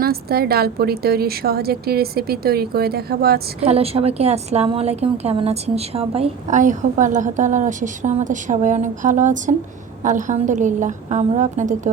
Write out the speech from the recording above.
নাস্তায় ডালপুরি তৈরির সহজ একটি রেসিপি তৈরি করে দেখাবো আজকে। হ্যালো সবাইকে, আসসালামু আলাইকুম। কেমন আছেন সবাই? I hope আল্লাহ তাআলার অশেষ রহমতে সবাই অনেক ভালো আছেন। আলহামদুলিল্লাহ, আমরা আপনাদের।